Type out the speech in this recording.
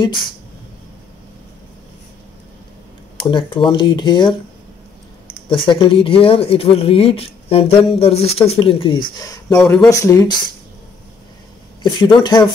Leads. Connect one lead here, the second lead here, it will read and then the resistance will increase. Now reverse leads. If you don't have